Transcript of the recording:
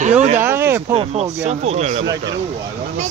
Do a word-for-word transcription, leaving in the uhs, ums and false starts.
Jo, där är påfågeln. Fåglar där borta.